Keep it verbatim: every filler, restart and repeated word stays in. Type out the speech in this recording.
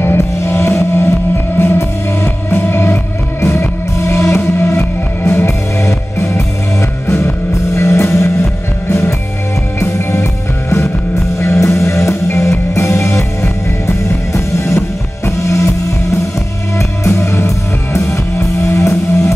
(no speech)